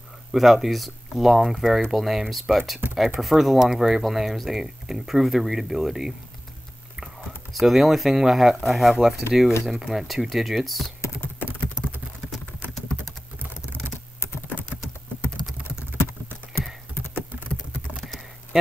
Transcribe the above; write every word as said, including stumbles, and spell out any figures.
without these long variable names, but I prefer the long variable names. They improve the readability. So the only thing I, ha I have left to do is implement two digits.